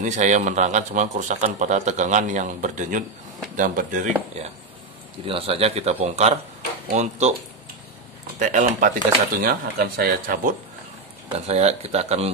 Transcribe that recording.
Ini saya menerangkan cuma kerusakan pada tegangan yang berdenyut dan berderik ya. Jadi langsung saja kita bongkar. Untuk TL431 nya akan saya cabut dan kita akan